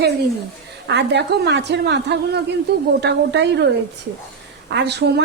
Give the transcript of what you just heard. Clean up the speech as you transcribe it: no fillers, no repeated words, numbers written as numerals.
ফেলিনি। আর দেখো মাছের মাথাগুলো কিন্তু গোটা গোটাই রয়েছে। আর সময়।